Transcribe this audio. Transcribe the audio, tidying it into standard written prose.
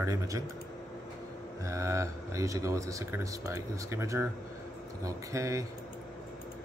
Imaging. I usually go with the synchronous by Imager. Click OK.